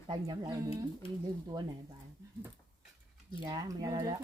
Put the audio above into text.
ใจย้ำอะไร ลืมตัวไหนไป ยามันอะไรแล้ว